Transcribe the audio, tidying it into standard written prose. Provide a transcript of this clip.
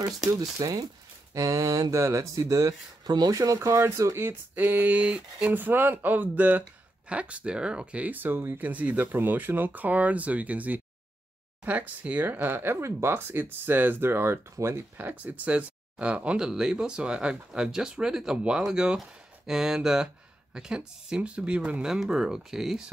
Are still the same. And let's see the promotional card. So it's a in front of the packs there. Okay, so you can see the promotional cards. So you can see packs here. Every box, it says there are 20 packs. It says on the label. So I've just read it a while ago, and I can't seem to be remember. Okay,